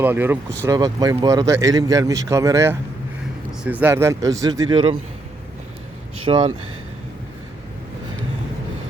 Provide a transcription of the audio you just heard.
Alıyorum. Kusura bakmayın, bu arada elim gelmiş kameraya. Sizlerden özür diliyorum. Şu an.